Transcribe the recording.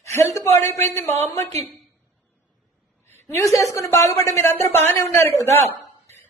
Health పాడైపోయింది మా అమ్మకి. న్యూస్ వేసుకుని బాగుపడ్డ మీరందరూ బాగానే ఉన్నారు కదా.